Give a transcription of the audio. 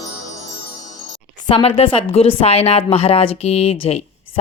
Samarth Sadguru Sainath Maharaj key Jai.